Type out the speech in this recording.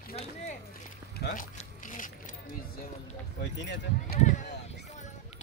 હા, કોઈથી ને.